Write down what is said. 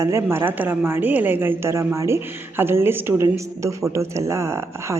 ಅಂದರೆ ಮರ ಥರ ಮಾಡಿ, ಎಲೆಗಳ ಥರ ಮಾಡಿ, ಅದರಲ್ಲಿ ಸ್ಟೂಡೆಂಟ್ಸ್ದು ಫೋಟೋಸ್ ಎಲ್ಲ.